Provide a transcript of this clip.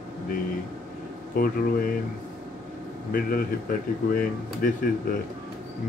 The portal vein, middle hepatic vein. This is the